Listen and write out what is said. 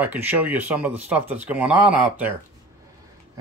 I can show you some of the stuff that's going on out there.